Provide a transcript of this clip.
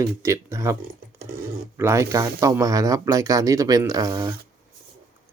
17นะครับ รายการต่อมานะครับ รายการนี้จะเป็น